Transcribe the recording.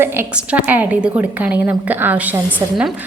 Extra add ചെയ്ത് കൊടുക്കുകയാണെങ്കിൽ നമുക്ക് ആവശ്യാനുസരണം.